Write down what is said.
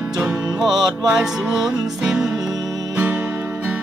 จนวอดวายสูญสิ้น